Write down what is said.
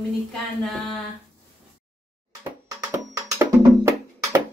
Dominicana.